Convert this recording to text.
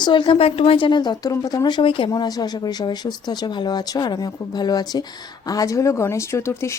Welcome back to my channel Dutta Rumpa. তোমরা সবাই কেমন আছো? আশা করি সবাই সুস্থ আছো, ভালো আছো, আর আমিও খুব ভালো আছি। আজ হলো গণেশ চতুর্থী।